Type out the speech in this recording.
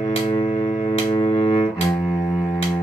(no speech)